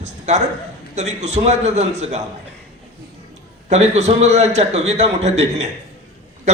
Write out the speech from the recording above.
कारण कवी कुसुमाग्रजांचं गाव आहे. कवी कुसुमाग्रजांच्या कविता मोठ्या देखण्या.